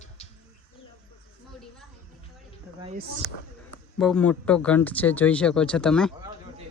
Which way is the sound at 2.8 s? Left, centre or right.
Centre.